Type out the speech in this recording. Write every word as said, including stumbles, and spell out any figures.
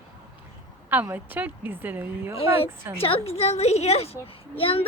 Ama çok güzel uyuyor. Evet, Baksana. çok güzel uyuyor. Yanımda.